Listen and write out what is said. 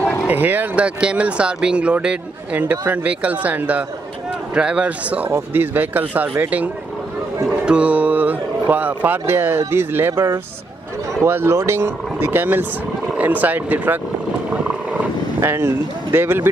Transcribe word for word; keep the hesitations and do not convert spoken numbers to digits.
Here the camels are being loaded in different vehicles and the drivers of these vehicles are waiting to for, for their, these laborers who are loading the camels inside the truck, and they will be.